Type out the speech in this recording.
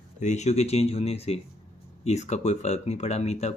Ratio के change होने से इसका कोई फ़र्क नहीं पड़ा मीता।